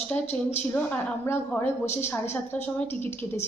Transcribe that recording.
10টায় train ছিল আর আমরা ঘরে বসে 7:30টার সময় টিকিট কেটেছি।